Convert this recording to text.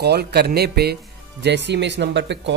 call करने पे, जैसे ही मैं इस नंबर पे कॉल